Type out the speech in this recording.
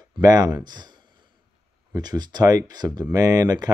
Balance, which was types of demand.